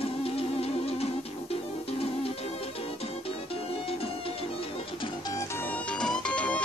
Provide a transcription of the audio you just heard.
(no speech)